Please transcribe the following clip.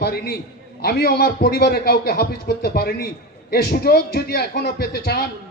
পারিনি, আমিও আমার পরিবারে কাউকে হাফিজ করতে পারিনি। এ সুযোগ যদি এখনো পেতে চান,